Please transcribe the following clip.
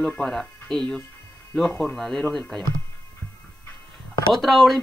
Para ellos, los jornaleros del Callao. Otra obra